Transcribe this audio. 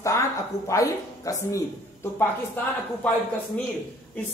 Occupied Kashmir. तो Pakistan occupied Kashmir इस